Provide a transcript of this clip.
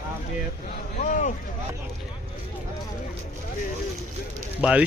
22.